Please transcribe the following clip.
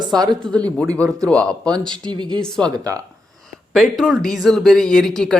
ಸಾರಥ್ಯದಲ್ಲಿ ಮೂಡಿಬರುತ್ತಿರುವ punch ಟಿವಿಗೆ ಸ್ವಾಗತ. Petrol diesel ಬೆಲೆ ಏರಿಕೆ.